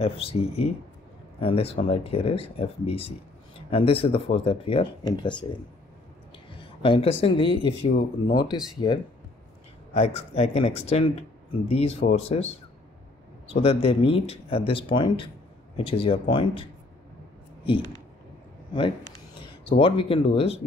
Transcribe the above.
FCE, and this one right here is FBC, and this is the force that we are interested in. Now interestingly, if you notice here, I can extend these forces so that they meet at this point, which is your point E, right? So what we can do is